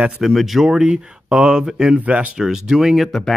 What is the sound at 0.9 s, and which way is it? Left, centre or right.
Speech, centre.